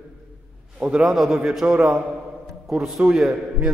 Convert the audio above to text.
od rana do wieczora kursuje.